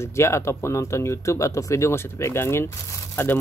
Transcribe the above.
Kerja ataupun nonton YouTube atau video nggak usah dipegangin. Ada.